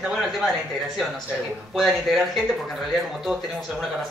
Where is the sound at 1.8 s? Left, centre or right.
Centre.